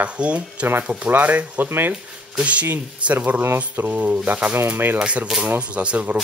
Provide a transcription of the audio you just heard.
Yahoo, cele mai populare, Hotmail, cât și serverul nostru, dacă avem un mail la serverul nostru sau serverul.